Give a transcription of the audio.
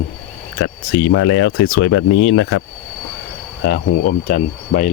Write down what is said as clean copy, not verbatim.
กัดสีมาแล้วสวยๆแบบนี้นะครับ ราหูอมจันทร์ใบ